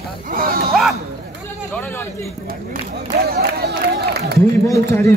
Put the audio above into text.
2 ball 4।